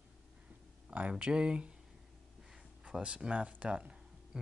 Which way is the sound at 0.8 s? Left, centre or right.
Right.